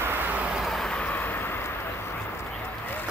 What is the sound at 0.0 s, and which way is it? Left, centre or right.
Vehicle, right.